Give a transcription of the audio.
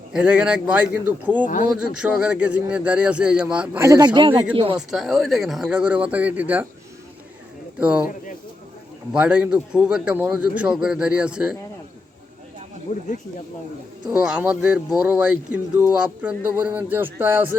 এই দেখেন এক ভাই কিন্তু খুব মনোযোগ সহকারে কেচিং নিয়ে দাঁড়িয়ে আছে। এই যে সামনেই কিন্তু মাছটা, ওই দেখেন হালকা করে পাতা কেটিটা। তো ভাইটা কিন্তু খুব একটা মনোযোগ সহকারে দাঁড়িয়ে আছে। তো আমাদের বড় ভাই কিন্তু আপ্রান্ত পরিমাণ চেষ্টায় আছে।